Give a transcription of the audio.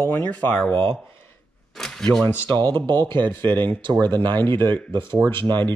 Hole in your firewall. You'll install the bulkhead fitting to where the forged 90